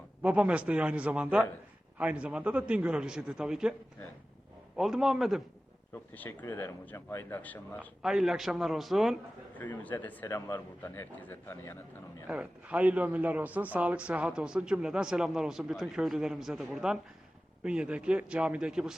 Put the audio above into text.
Baba mesleği aynı zamanda. Evet. Aynı zamanda da din görevlisiydi tabii ki. Evet. Oldu mu Ahmet'im? Çok teşekkür ederim hocam. Hayırlı akşamlar. Hayırlı akşamlar olsun. Köyümüze de selamlar buradan herkese, tanıyana tanımayana. Evet, hayırlı ömürler olsun, sağlık, sıhhat olsun. Cümleden selamlar olsun bütün köylülerimize de buradan. Ünye'deki camideki bu